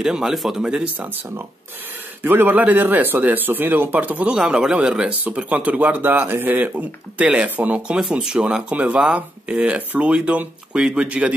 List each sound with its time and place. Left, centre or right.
0.0 s speech: centre
0.9 s speech: right
8.0 s speech: centre